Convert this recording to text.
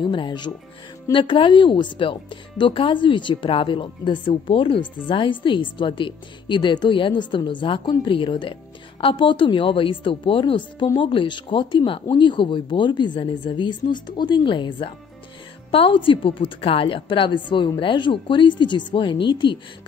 Mrežu. Na kraju je uspeo, dokazujući pravilo da se upornost zaista isplati i da je to jednostavno zakon prirode. A potom je ova ista upornost pomogla i Škotima u njihovoj borbi za nezavisnost od Engleza. Pauci poput kalja prave svoju mrežu koristeći svoje niti.